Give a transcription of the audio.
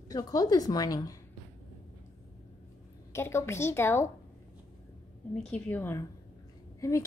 So cold this morning. Gotta go pee though. Let me keep you warm. Let me.